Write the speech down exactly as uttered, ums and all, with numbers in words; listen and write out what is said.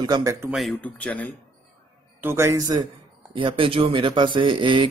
Welcome back to my YouTube channel. तो guys यहाँ पे जो मेरे पास है एक।